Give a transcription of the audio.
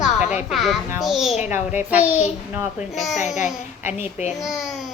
ก็ได้เป็นร่มเงาให้เราได้พักพิง หน่อเพิ่นก็ใช้ได้ อันนี้เป็น หนึ่ง